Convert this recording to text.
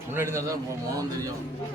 முன்னாடி இருந்தால் தான் முகம் தெரியும்.